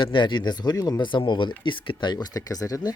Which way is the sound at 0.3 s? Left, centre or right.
Left.